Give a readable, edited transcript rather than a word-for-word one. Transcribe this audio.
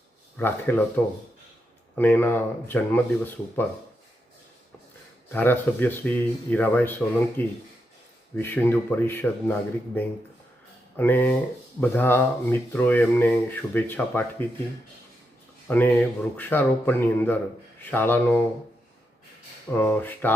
રાખેલ હતો અને એના જન્મદિવસ ઉપર ધારાસભ્ય શ્રી હીરાભાઈ સોલંકી, વિશ્વ હિન્દુ પરિષદ, નાગરિક બેંક અને બધા મિત્રોએ એમને શુભેચ્છા પાઠવી હતી અને વૃક્ષારોપણની અંદર શાળાનો સ્ટાફ.